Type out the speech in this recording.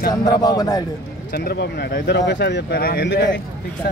చంద్రబాబు నాయుడు. చంద్రబాబు నాయుడు. ఇద్దరు ఒకేసారి చెప్పారు, ఎందుకని?